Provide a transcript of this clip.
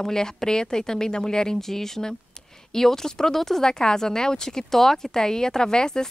Mulher preta e também da mulher indígena. E outros produtos da casa, né? O TikTok está aí, através desse